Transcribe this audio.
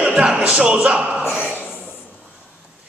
Darkness shows up.